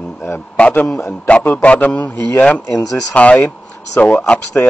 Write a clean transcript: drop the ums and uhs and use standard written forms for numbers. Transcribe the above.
bottom and double bottom here in this high. So upstairs.